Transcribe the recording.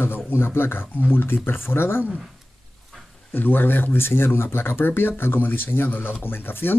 Una placa multiperforada en lugar de diseñar una placa propia, tal como he diseñado en la documentación.